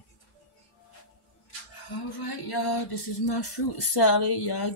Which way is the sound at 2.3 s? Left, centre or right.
Left.